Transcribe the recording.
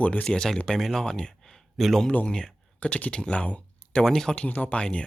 ปวดหรือเสียใจหรือไปไม่รอดเนี่ยหรือล้มลงเนี่ยก็จะคิดถึงเรา แต่วันที่เขาทิ้งเราไปเนี่ย